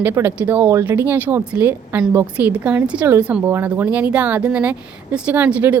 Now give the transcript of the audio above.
Product ഇത് already ഞാൻ ഷോർട്സിൽ unbox ചെയ്ത് കാണിച്ചിട്ടുള്ളൊരു സംഭവമാണ്. അതുകൊണ്ട് ഞാൻ ഇത് ആദ്യം തന്നെ ജസ്റ്റ് കാണിച്ചിട്ട്.